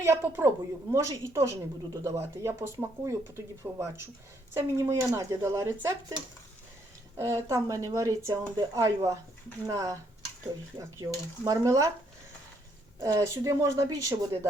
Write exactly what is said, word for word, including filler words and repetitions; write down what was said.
Я попробую, може, і теж не буду додавати. Я посмакую, тоді побачу. Це мені моя Надя дала рецепти. Е, Там в мене вариться он де айва на той, як його, мармелад. Е, Сюди можна більше води дати.